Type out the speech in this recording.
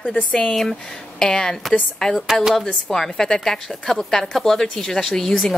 The same, and this, I love this form. In fact, I've got a couple other teachers actually using a